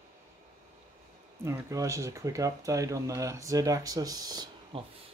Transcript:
Alright guys, just a quick update on the Z-axis. I've